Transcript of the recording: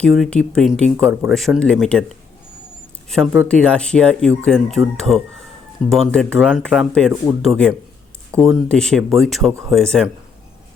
Security Printing Corporation Limited. সম্প্রতি Russia Ukraine যুদ্ধ বন্ধে ডোনাল্ড ট্রাম্পের উদ্যোগে কোন দেশে বৈঠক হয়েছে?